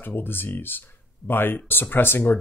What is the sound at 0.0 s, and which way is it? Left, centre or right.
Speech, left.